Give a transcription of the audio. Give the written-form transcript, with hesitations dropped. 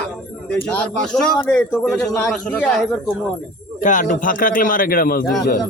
23,500। কাটু ফাঁক রাখলে মারে গেড়া মাছ দুজন।